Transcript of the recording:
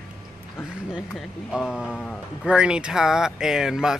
Granny Ty and my